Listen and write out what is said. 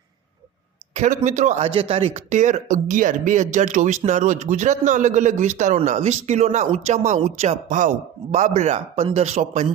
ખેડૂત મિત્રો, આજે તારીખ 13/11/2024ના રોજ ગુજરાતના અલગ અલગ વિસ્તારોના 20 કિલોના ઊંચામાં ઊંચા ભાવ: બાબરા 1500.